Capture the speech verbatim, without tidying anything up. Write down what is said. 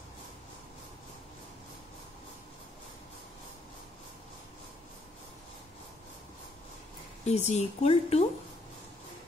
Is equal to.